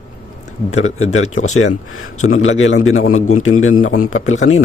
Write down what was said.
Diretso kasi yan. So naglagay lang din ako, naggunting din ako ng papel kanina.